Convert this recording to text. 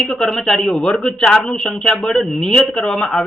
કર્મચારીઓ વર્ગ 4નું સંખ્યાબળ નિયત કરવામાં આવે.